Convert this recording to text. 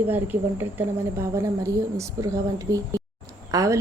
వారికి ఒంటరితనం అనే భావన మరియు నిస్పృహ వంటివి.